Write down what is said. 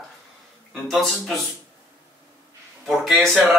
Entonces, pues, ¿por qué cerrar?